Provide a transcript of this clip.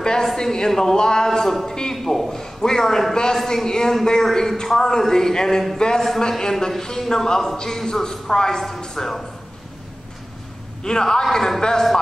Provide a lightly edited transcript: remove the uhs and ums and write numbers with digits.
Investing in the lives of people. We are investing in their eternity and investment in the kingdom of Jesus Christ himself. You know, I can invest my